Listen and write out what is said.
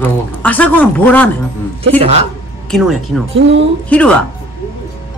朝ごはん棒ラーメン。今朝？昨日や、昨日。昨日。昼は？